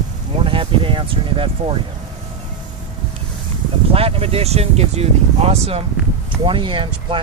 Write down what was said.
I'm more than happy to answer any of that for you. The Platinum Edition gives you the awesome 20-inch